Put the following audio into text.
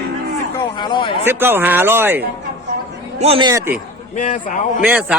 19,500 19,500 งัวแม่ติ แม่สาว แม่สา